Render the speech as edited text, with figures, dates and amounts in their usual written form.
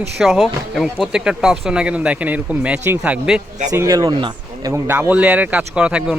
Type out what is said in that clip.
সহ এবং প্রত্যেকটা টপস ওড়না কিন্তু দেখেন এরকম ম্যাচিং থাকবে, সিঙ্গেল ওড়না এবং ডাবল লেয়ারের কাজ করা থাকবে।